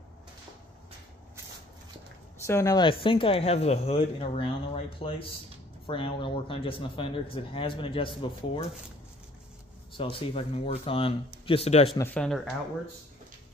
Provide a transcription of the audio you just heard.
So now that I think I have the hood in around the right place, for now we're going to work on adjusting the fender because it has been adjusted before. So I'll see if I can work on just adjusting the fender outwards.